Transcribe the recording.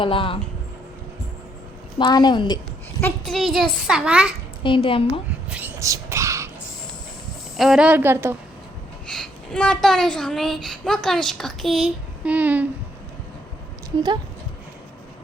అలా బాగానే ఉంది. నాకు 3 చేస్తావా? ఏంటి అమ్మ? French bags. ఎవరెవరు కడతావు? మా తనుషాని, మా కనిష్కకి. ఇంకా?